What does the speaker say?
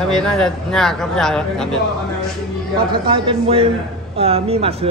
31น่าจะยากครับยากครับ31 ปรับสไตล์เป็นมวย มีหมัดเสือ